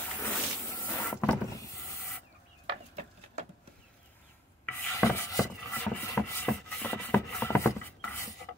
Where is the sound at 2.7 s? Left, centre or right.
Right.